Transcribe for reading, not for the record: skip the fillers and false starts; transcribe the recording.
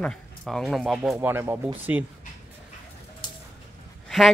Nè, còn bò này bò bu xin. Hai.